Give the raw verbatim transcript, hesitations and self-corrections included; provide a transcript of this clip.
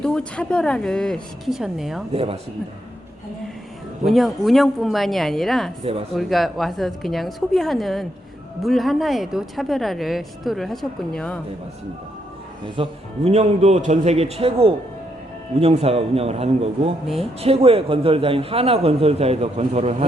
또 차별화를 시키셨네요. 네, 맞습니다. 운영 운영뿐만이 아니라 네, 맞습니다. 우리가 와서 그냥 소비하는 물 하나에도 차별화를 시도를 하셨군요. 네, 맞습니다. 그래서 운영도 전 세계 최고 운영사가 운영을 하는 거고 네. 최고의 건설사인 한화건설사에서 건설을 하는.